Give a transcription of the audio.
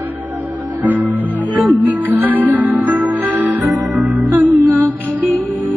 Lumigaya ang aking.